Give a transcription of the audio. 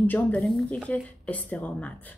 اینجا داره می‌گه که استقامت.